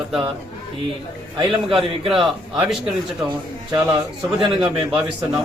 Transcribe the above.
వద్ద ఈ ఐలమ్మ గారి విగ్రహ ఆవిష్కరించడం చాలా శుభదినంగా మేము భావిస్తున్నాం.